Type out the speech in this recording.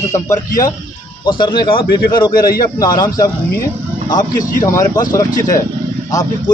से संपर्क किया और सर ने कहा बेफिक्र होकर रहिए, अपना आराम से आप घूमिए, आपकी सीट हमारे पास सुरक्षित है, आपकी कोई।